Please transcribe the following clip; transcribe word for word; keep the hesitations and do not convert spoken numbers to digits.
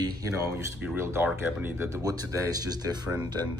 You know, it used to be real dark ebony. The, the wood today is just different, and